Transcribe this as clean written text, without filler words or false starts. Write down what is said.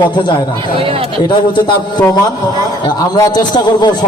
পথে যায় না, এটাই হচ্ছে তার প্রমাণ। আমরা চেষ্টা করব।